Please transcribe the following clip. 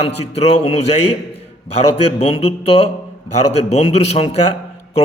মানচিত্র অনুযায়ী ভারতের বন্ধুত্ব, ভারতের বন্ধুর সংখ্যা।